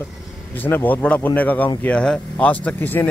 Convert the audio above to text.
जिसने बहुत बड़ा पुण्य का काम किया है। आज तक किसी ने।